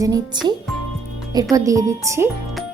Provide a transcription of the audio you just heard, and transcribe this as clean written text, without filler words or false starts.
নিচ্ছি। এরপর দিয়ে দিচ্ছি।